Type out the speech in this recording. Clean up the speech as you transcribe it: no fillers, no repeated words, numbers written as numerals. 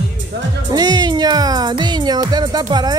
Niña, niña, usted no está para